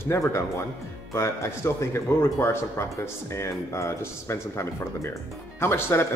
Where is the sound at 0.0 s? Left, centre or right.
Left.